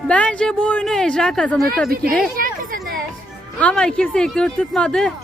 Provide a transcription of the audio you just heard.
Bence bu oyunu Ecra kazanır tabii ki de. Ecra kazanır. Ama kimse İlknur tutmadı.